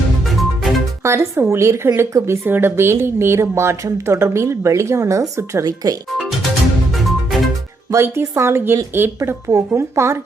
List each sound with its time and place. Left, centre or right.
0.3 s music: centre
1.0 s speech: right
5.6 s speech: right
7.9 s speech: right